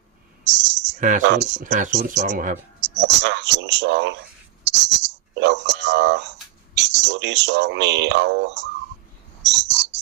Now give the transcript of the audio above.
502บ่ครับ 502แล้วก็ตัวที่สองนี่เอา